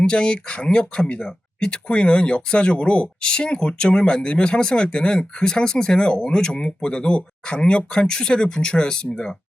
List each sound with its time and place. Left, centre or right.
0.0 s speech: centre